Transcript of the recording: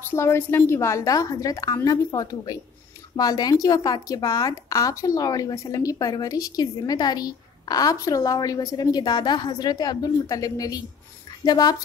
सल्लल्लाहु अलैहि वसल्लम की वालदा हज़रत आमना भी फ़ौत हो गई। वालिदैन की वफ़ात के बाद आप सल्लल्लाहु अलैहि वसल्लम की परवरिश की ज़िम्मेदारी आप सल्लल्लाहु अलैहि वसल्लम के दादा हज़रत अब्दुल मुत्तलिब ने ली। जब आप।